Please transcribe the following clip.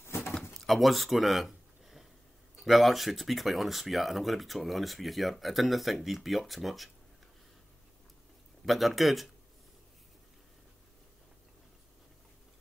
I was gonna, well actually, to be quite honest with you, and I'm going to be totally honest with you here, I didn't think they'd be up to much. But they're good.